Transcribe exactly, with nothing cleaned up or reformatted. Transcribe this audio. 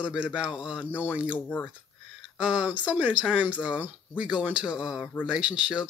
Little bit about uh, knowing your worth. Uh, so many times uh, we go into uh, relationships.